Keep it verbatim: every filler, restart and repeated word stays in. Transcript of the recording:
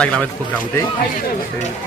লাগলাম খুব গ্রাউন্ডে।